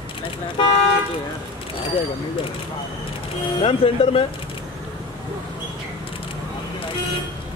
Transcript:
आ जाएगा, मिल जाएगा। Ma'am centre में।